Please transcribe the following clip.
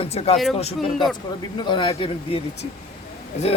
কাজ করা, সুতোর কাজ করা, বিভিন্ন ধরনের আইটেম দিয়ে দিচ্ছি। এই যে।